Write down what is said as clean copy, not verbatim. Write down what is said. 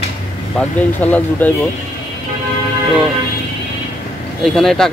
ভাগ্যে ইনশাল্লাহ জুটাইব। তো এখানে টাকা।